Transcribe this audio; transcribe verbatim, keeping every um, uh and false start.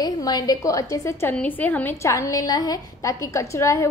मैदे को अच्छे से छन्नी से हमें छान लेना है ताकि कचरा है।